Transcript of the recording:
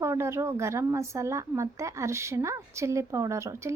Powder, garam masala ಮತ್ತು ಅರಿಶಿನ, chilli powder.